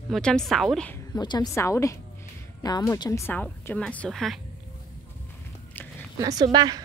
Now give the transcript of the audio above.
160 đi, 160 đi. Đó, 160 cho mã số 2. Mã số 3.